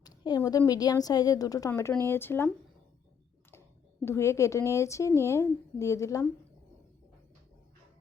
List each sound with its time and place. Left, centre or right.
0.0 s a woman's voice: centre
4.0 s a woman's voice: centre